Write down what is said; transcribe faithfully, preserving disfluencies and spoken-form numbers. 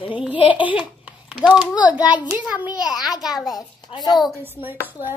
Go look, guys. This is how many I got left. so I got this much left.